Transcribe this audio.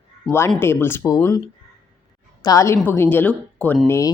1 table spoon, తాలింపు గింజలు కొన్ని.